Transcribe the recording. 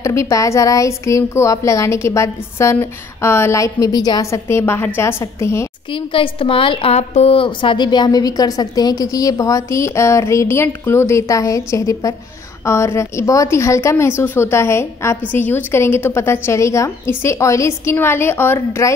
भी पाया जा रहा है। इस क्रीम को आप लगाने के बाद सन लाइट में भी जा सकते हैं, बाहर जा सकते हैं। इस क्रीम का इस्तेमाल आप शादी ब्याह में भी कर सकते हैं क्योंकि ये बहुत ही रेडिएंट ग्लो देता है चेहरे पर और बहुत ही हल्का महसूस होता है। आप इसे यूज करेंगे तो पता चलेगा। इसे ऑयली स्किन वाले और ड्राई